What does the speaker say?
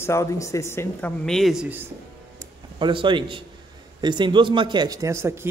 Saldo em 60 meses. Olha só, gente. Eles têm duas maquetes. Tem essa aqui.